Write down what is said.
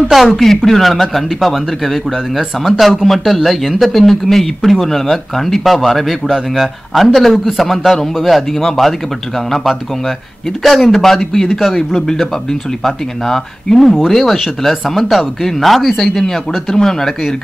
சமந்தாவுக்கு இப்படி ஒரு நிலைமை கண்டிப்பா வந்திருக்கவே கூடாதுங்க. சமந்தாவுக்கு மட்டும் இல்ல, எந்த பெண்ணுக்குமே இப்படி ஒரு நிலைமை கண்டிப்பா வரவே கூடாதுங்க. அந்த அளவுக்கு சமந்தா ரொம்பவே அதிகமா பாதிக்கப்பட்டிருக்காங்கன்னா பாத்துக்கோங்க. எதுக்காக இந்த பாதிப்பு, எதுக்காக இவ்வளவு பில்டப் அப்படின்னு சொல்லி பாத்தீங்கன்னா, இன்னும் ஒரே வருஷத்துல சமந்தாவுக்கு நாகை சைதன்யா கூட திருமணம் நடக்க இருக்கு.